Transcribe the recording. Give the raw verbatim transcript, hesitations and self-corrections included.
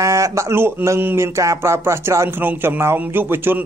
ដាក់លក់និងមានការប្រើប្រាស់ច្រើនក្នុងចំណោមយុវជន។